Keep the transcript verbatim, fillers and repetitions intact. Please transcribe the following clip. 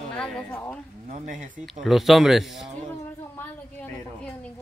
Malos ahora. No necesito. Los hombres. Sí, los hombres son malos, yo ya no confío en ninguno.